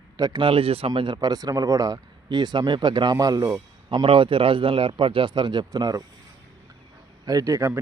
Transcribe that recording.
Technology సంబంధించిన పరిశ్రమలు కూడా ఈ సమీప గ్రామాల్లో అమరావతి రాజధానిలో ఏర్పాటు చేస్తారని చెప్తున్నారు. IT company.